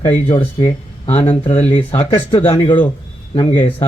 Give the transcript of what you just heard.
ಕೈ ಜೋಡಿಸ್ತೀವಿ. ಆ ನಂತರದಲ್ಲಿ ಸಾಕಷ್ಟು ದಾನಿಗಳು ನಮಗೆ.